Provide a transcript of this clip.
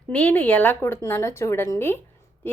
నేను ఎలా కుడుతున్నానో చూడండి.